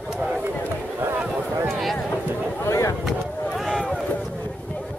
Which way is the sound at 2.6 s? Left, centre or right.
Left.